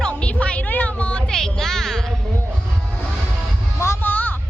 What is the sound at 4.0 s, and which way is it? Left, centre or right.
Music, left.